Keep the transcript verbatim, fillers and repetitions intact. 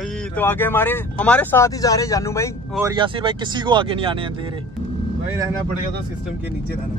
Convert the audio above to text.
तो आगे हमारे हमारे साथ ही जा रहे जानू भाई और यासिर भाई, किसी को आगे नहीं आने दे रहे। भाई रहना पड़ेगा तो सिस्टम के नीचे रहना।